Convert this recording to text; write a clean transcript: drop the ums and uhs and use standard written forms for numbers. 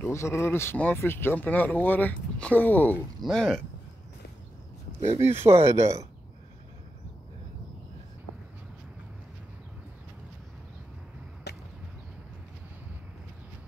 Those are the little small fish jumping out of the water. Oh, man. Let me find out.